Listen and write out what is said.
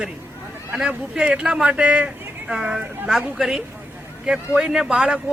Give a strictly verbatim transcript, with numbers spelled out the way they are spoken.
કરી અને બુફે એટલા માટે અ, લાગુ કરી કે કોઈને બાળકો.